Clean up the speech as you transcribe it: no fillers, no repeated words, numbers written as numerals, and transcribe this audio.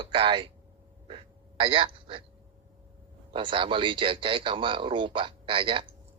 กาย กายะนะ ภาษาบาลีจะใช้คำว่ารูปกายะ